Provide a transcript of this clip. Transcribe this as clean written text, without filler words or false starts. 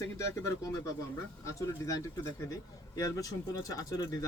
কিন্তু একেবারে কমে পাবো আমরা। আঁচলের ডিজাইনটা একটু দেখাই দিই। এই আসবে সম্পূর্ণ হচ্ছে আঁচলের ডিজাইন।